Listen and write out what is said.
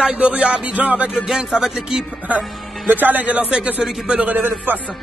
De rue à Abidjan avec le gangs, avec l'équipe. Le challenge est lancé, que celui qui peut le relever le fasse.